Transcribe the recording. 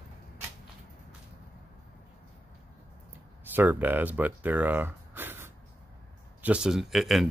Served as, but they're just as in